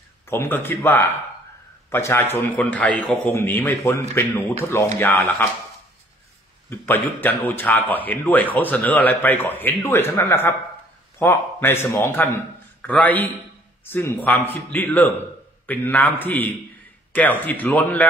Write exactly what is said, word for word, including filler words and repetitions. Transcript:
ผมก็คิดว่า ประชาชนคนไทยก็คงหนีไม่พ้นเป็นหนูทดลองยาละครับ ประยุทธ์จันทร์โอชาก็เห็นด้วยเขาเสนออะไรไปก็เห็นด้วยทั้งนั้นแหละครับเพราะในสมองท่านไร้ซึ่งความคิดริเริ่มเป็นน้ำที่แก้วที่ล้นแล้ว